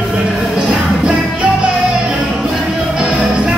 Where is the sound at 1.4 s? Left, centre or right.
Centre.